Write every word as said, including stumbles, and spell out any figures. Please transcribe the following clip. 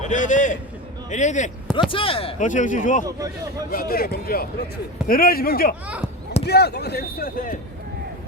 내려야 돼. 내려야 돼. 그렇지. 그렇지, 영신 좋아. 왜 안 내려, 병주야? 그렇지. 내려야지, 병주야. 경주야, 너가 내렸어야 돼.